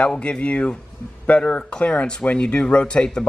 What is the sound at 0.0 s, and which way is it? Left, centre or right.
Speech, left.